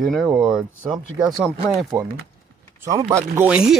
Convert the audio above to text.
Dinner or something. She got something planned for me. So I'm about to go in here.